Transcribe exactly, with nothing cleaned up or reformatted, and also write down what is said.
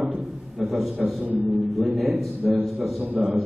Na classificação do, do ENETS, da classificação das